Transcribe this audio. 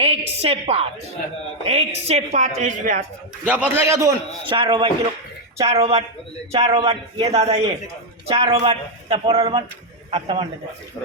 105, 105 HB. घ्या, बदला घ्या दोन. 4 रुपये किलो, 4 रुपये, 4 रुपये. ये दादा ये, 4 रुपये. त्या पोराला म्हण, आत्ता म्हणलं ते.